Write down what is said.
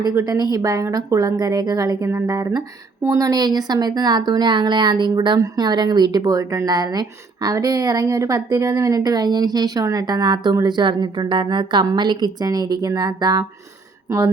ആദ്യക്കുട്ടനും ഹിബായും കൂടെ കുളം കരയൊക്കെ കളിക്കുന്നുണ്ടായിരുന്നു. 3 മണി കഴിഞ്ഞ സമയത്ത് നാത്തൂനും ആങ്ങളെ ആദ്യം കൂടെ അവരങ്ങ് വീട്ടിൽ പോയിട്ടുണ്ടായിരുന്നേ. അവർ ഇറങ്ങി ഒരു 10-20 മിനിറ്റ് കഴിഞ്ഞതിന് ശേഷമാണ് കേട്ടോ നാത്തൂൻ വിളിച്ച് പറഞ്ഞിട്ടുണ്ടായിരുന്നത് കമ്മൽ കിച്ചണിൽ ഇരിക്കുന്ന.